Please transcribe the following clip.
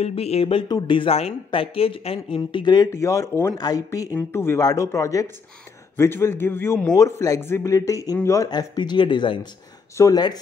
Will be able to design, package and integrate your own IP into Vivado projects, which will give you more flexibility in your FPGA designs. So let's